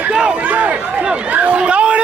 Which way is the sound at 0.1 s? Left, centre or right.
Right.